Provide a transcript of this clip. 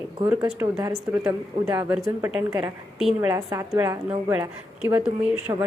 घोरकष्ट उद्धार स्तोत्रम उद्या आवर्जून पठण करा. 3 वेळा, 7 वेळा, 9 वेळा किंवा तुम्ही श्रवण.